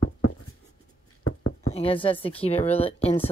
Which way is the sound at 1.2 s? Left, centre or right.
Left.